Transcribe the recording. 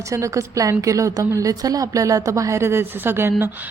अचानकच प्लॅन केला होता, म्हणले चला आपल्याला आता बाहेर जायचं सगळ्यांना.